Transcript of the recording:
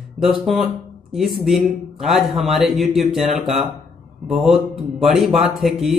दोस्तों, इस दिन आज हमारे YouTube channel का बहुत बड़ी बात है कि।